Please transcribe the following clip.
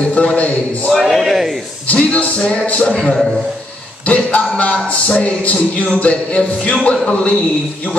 4 days. 4 days. Jesus said to her, did I not say to you that if you would believe, you